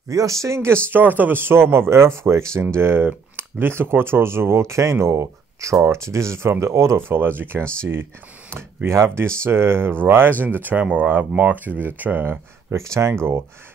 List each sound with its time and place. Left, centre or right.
0.3 s speech: right
2.7 s speech: right
7.0 s speech: right
10.4 s speech: right
12.7 s speech: right
13.1 s speech: right